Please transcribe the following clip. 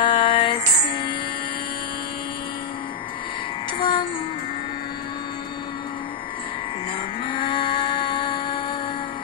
त्वं।